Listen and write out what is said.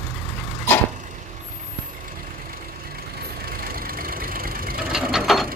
(no speech)